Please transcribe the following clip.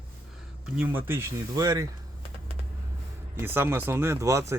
Пневматичні двері. І саме основне, 20.